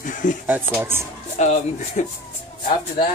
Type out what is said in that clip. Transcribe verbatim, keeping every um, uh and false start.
That sucks. Um, after that.